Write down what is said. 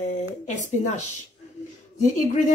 spinach. The ingredient.